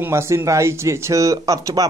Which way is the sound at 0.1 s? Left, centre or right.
Right.